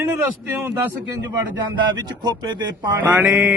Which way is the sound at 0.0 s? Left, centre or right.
Right.